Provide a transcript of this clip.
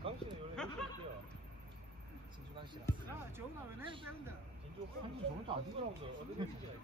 강씨는 원래 열심히 뛰어. 진주 강씨라. 야, 정훈아 왜 내를 빼는데? 진주 저번 주 안 뛰더라고.